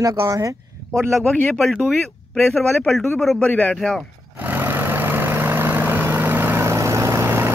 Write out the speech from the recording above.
ना कहाँ है, और लगभग ये पलटू भी प्रेशर वाले पलटू के बराबर ही बैठ रहा।